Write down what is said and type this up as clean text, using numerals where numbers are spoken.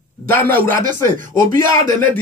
Da no Awurade sɛ obiara de ne.